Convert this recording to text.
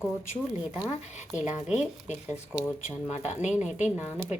లేదా ఇలాగే వేసేసుకోవచ్చు అనమాట. నేనైతే నానబెట్టి.